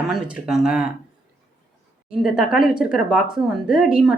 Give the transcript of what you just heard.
Lemon வச்சுருக்காங்க. இந்த தக்காளி வச்சுருக்கிற பாக்ஸும் வந்து டிமார்ட்.